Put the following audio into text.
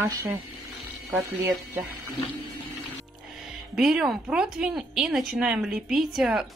Наши котлетки. Берем противень и начинаем лепить.